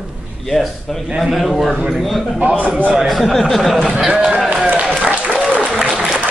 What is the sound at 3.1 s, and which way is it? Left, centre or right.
Speech, centre.